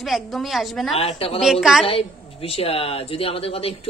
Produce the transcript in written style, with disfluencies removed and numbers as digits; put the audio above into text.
একদমই আসবে না। আর একটা কথা বলতে চাই, যদি আমাদের কথা একটু।